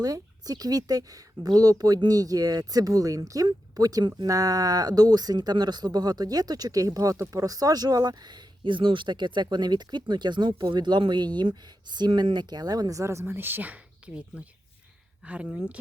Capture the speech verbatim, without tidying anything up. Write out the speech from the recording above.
Ці квіти було по одній цибулинки. Потім на, до осені там наросло багато діточок, я їх багато порозсаджувала. І знову ж таки, це як вони відквітнуть, я знову повідламую їм сіменники. Але вони зараз в мене ще квітнуть. Гарнюнькі.